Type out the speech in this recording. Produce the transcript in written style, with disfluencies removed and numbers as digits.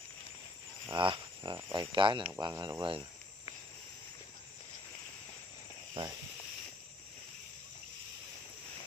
Đây cái nè các bạn ở đâu đây nè. Đây.